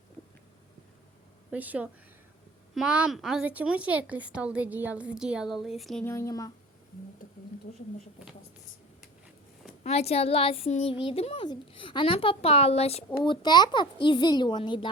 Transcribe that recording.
Вы что? Мам, а зачем мы себе кристалл сделали, если у него нема? Ну, так він теж може попастися. А глаз невидимо? Она попалась вот этот и зеленый, да.